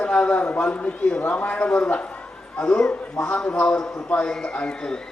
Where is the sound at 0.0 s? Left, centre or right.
Left.